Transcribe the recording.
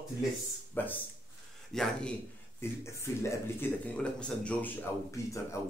Less بس. يعني إيه؟ في اللي قبل كده كان يقول لك مثلا جورج أو بيتر أو.